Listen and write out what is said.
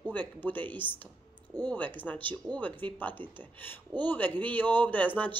Uvek bude isto. Uvek, znači, uvek vi patite. Uvek vi ovde, znači,